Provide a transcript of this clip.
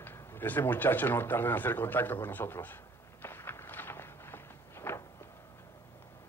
Ese muchacho no tarda en hacer contacto con nosotros.